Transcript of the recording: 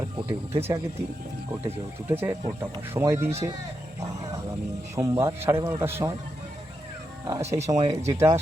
কোর্টে উঠেছে আগের দিন, কোর্টে যেহেতু উঠেছে, কোর্ট আবার সময় দিয়েছে আগামী সোমবার 12:30টার সময়। সেই সময় যেটা